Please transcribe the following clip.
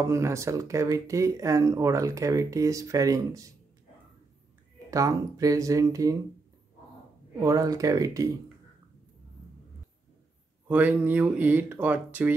Nasal cavity and oral cavity is pharynx. Tongue present in oral cavity. When you eat or chew.